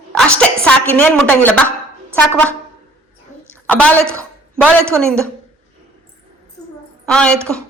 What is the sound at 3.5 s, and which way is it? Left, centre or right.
Speech, centre.